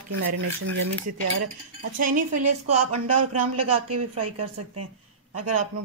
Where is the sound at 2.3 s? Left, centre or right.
Right.